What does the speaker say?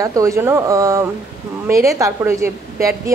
তো ওই জন্য মেরে তারপরে ওই যে ব্যাট দিয়ে।